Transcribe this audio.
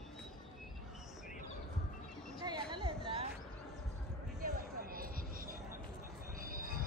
ఇంకా వెళ్ళలేదురా. ఇటే వచ్చాము.